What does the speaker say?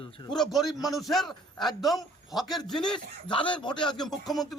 পুরো গরিব মানুষের একদম হকের জিনিস, যাদের ভোটে আজকে মুখ্যমন্ত্রী।